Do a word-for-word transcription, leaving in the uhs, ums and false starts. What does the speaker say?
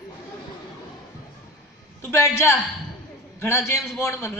तू बैठ जा, घना जेम्स बॉन्ड बन।